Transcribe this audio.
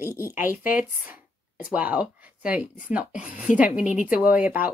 They eat aphids as well, so it's not, you don't really need to worry about